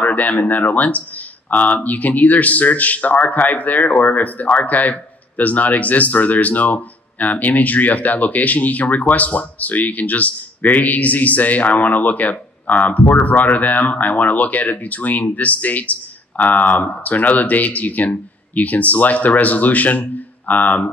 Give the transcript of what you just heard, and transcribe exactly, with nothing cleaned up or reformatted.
Rotterdam in Netherlands. Um, you can either search the archive there, or if the archive does not exist or there's no um, imagery of that location, you can request one. So you can just very easy say, I want to look at um, Port of Rotterdam. I want to look at it between this date um, to another date. You can, you can select the resolution. Um,